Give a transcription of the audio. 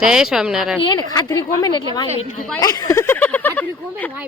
જય સ્વામિનારાયણ. એને ખાતરી કોમે ને એટલે વાય બેઠા. ખાતરી કોમે ને વાય.